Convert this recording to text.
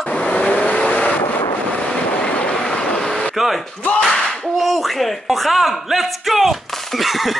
Kijk. Wat? Wow, gek. We gaan. Let's go!